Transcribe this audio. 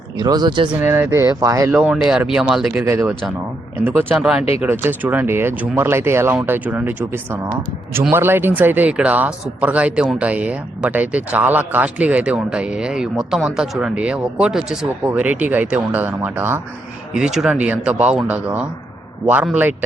ఈరోజు వచ్చేసి నేనైతే ఫాహిల్లో ఉండే అరబియా మాల్ దగ్గరికి అయితే వచ్చాను. ఎందుకు వచ్చాను రా అంటే ఇక్కడ వచ్చేసి చూడండి, జుమ్మర్లు అయితే ఎలా ఉంటాయి చూడండి, చూపిస్తాను. జుమ్మర్ లైటింగ్స్ అయితే ఇక్కడ సూపర్గా అయితే ఉంటాయి. బట్ అయితే చాలా కాస్ట్లీగా అయితే ఉంటాయి. ఇవి మొత్తం అంతా చూడండి, ఒక్కోటి వచ్చేసి ఒక్కో వెరైటీగా అయితే ఉండదు అనమాట. ఇది చూడండి ఎంత బాగుండదో, వార్మ్ లైట్.